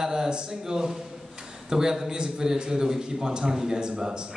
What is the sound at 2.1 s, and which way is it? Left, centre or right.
A man's voice, right.